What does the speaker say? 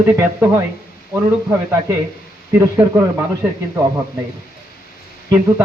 যদি ব্যর্থ হয়, অনুরূপভাবে তাকে তিরস্কার করার মানুষের কিন্তু অভাব নেই। কিন্তু।